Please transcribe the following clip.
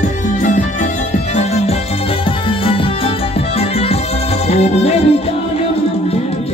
ओ मेरी जानम।